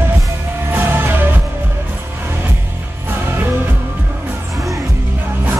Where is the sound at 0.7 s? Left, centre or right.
Right.